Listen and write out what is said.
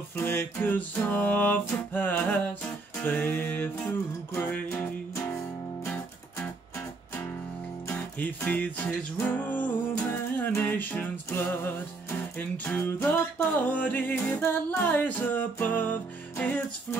Flickers of the past play through grave. He feeds his ruminations blood into the body that lies above its floor.